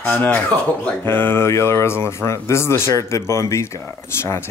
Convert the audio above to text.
I know. Oh my God. And the yellow rose on the front. This is the shirt that Bun B got. Chi-Town.